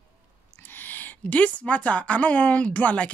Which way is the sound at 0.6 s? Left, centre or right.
Left.